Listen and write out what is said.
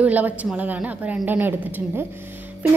ഉള്ള പച്ചമുളകാണ്, അപ്പോൾ രണ്ടെണ്ണം എടുത്തിട്ടുണ്ട്. പിന്നെ